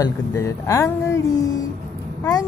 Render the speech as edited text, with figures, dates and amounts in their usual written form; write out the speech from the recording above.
कुद्दे Angadi.